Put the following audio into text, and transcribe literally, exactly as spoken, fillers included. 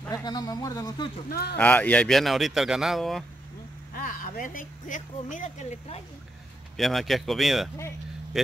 Es que no me muerden los chuchos. No. Ah, y ahí viene ahorita el ganado, ¿va? Ah, a ver si es comida que le traigo. Piensa que es comida. Sí.